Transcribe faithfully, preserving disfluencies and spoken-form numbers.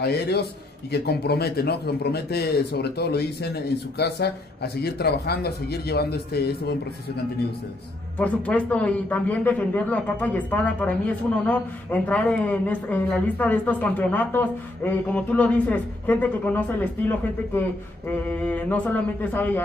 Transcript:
Aéreos y que compromete, ¿no? Que compromete, sobre todo lo dicen en su casa, a seguir trabajando, a seguir llevando este, este buen proceso que han tenido ustedes. Por supuesto, y también defenderlo a capa y espada. Para mí es un honor entrar en, es, en la lista de estos campeonatos. Eh, como tú lo dices, gente que conoce el estilo, gente que eh, no solamente sabe.